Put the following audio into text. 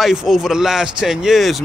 Life over the last 10 years.